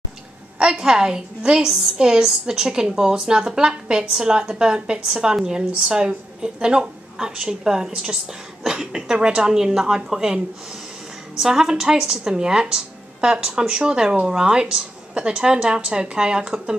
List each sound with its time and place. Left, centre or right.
0.6 s a woman's voice: centre